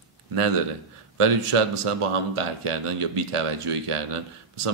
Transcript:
نداره، ولی شاید مثلا با همون قهر کردن یا بی‌توجهی کردن مثلا.